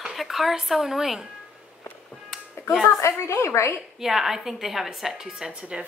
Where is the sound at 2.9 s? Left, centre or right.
Left.